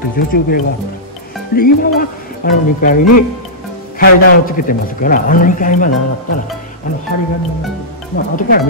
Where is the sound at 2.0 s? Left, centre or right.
Centre.